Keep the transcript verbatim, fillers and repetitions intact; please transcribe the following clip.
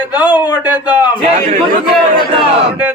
ఓటేద్దాం.